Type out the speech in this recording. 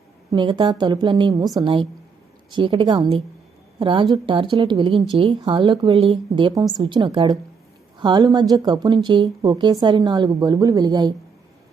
మిగతా తలుపులన్నీ మూసున్నాయి. చీకటిగా ఉంది. రాజు టార్చిలైట్ వెలిగించి హాల్లోకి వెళ్లి దీపం స్విచ్ నొక్కాడు. హాలు మధ్య కప్పు నుంచి ఒకేసారి 4 బల్బులు వెలిగాయి.